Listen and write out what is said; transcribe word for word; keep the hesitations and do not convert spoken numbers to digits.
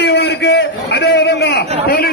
వారికి, అదేవిధంగా పోలీస్.